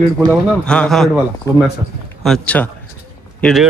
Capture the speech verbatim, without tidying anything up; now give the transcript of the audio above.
Gate खुला हुआ ना, हाँ, हाँ। वाला वो मेस है। अच्छा, ये डेढ़।